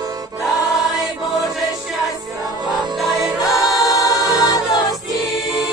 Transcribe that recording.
Дай Боже щастя вам, дай радості.